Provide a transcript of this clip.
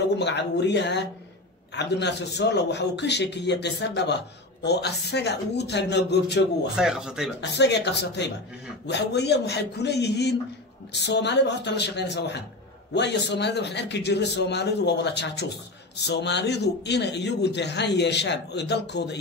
Lagu magacaabo wariyaha Cabdinaasir Solo waxa uu ka sheekeeyey qiso dhaba oo asaga uu taagnaa, goobjoog u ah. Isaga qabsatayba. Asagay qabsatayba. Waxa weeyaan, waxay kuleeyihiin Soomaalida horta la shaqeynaysa waxaan, waayo Soomaalida waxaan arki jirnay, Soomaalidu waa wada jaajuus. Soomaalidu inay iyagu intay han yeeshaan oy dalkooda.